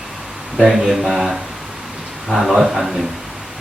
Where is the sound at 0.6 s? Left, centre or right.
Centre.